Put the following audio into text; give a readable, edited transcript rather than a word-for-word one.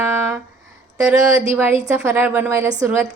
तर दिवाळीचा फराळ बनवायला सुरुवात.